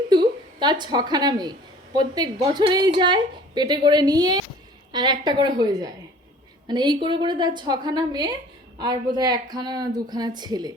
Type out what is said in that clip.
কিন্তু তার ছখানা মেয়ে প্রত্যেক বছরেই যায় পেটে করে নিয়ে, আর একটা করে হয়ে যায়। মানে এই করে করে তার ছখানা মেয়ে আর বোধহয় একখানা দুখানা ছেলে।